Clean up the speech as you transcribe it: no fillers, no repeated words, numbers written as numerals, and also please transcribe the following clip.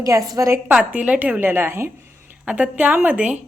गॅसवर एक पातेलं ठेवलेलं आहे. आता त्यामध्ये